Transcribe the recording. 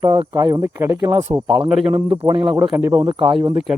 காய் வந்து கிடைக்கலாம். ஸோ பழம் கிடைக்கணும்னு போனீங்கன்னா கூட கண்டிப்பாக வந்து காய் வந்து